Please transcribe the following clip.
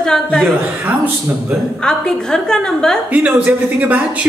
जानता है। Your house number. आपके घर का number. He knows everything about you.